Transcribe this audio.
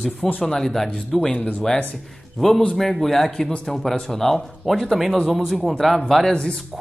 E funcionalidades do Endless OS, vamos mergulhar aqui no sistema operacional, onde também nós vamos encontrar várias